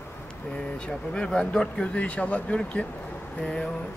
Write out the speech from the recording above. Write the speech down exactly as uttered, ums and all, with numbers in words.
E, şey yapabilir. Ben dört gözle inşallah diyorum ki e,